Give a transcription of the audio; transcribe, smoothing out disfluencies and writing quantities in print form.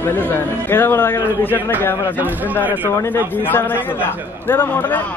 വലിയ സാധനം. ഏതാ ടീഷർട്ടിന്റെ ക്യാമറ കേട്ടോ. ഇതെന്താ പറയുക, സോണിന്റെ G7X. ഇതേതാ മോഡല്?